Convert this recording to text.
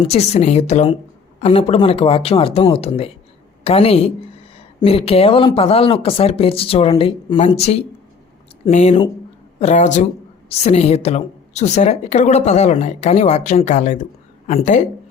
మంచి స్నేహితులం అన్నప్పుడు మనకు వాక్యం అర్థం అవుతుంది. కానీ మీరు కేవలం పదాలను ఒక్కసారి పేర్చి చూడండి. మంచి, నేను, రాజు, స్నేహితులం. చూసారా, ఇక్కడ కూడా పదాలు ఉన్నాయి కానీ వాక్యం కాలేదు. అంటే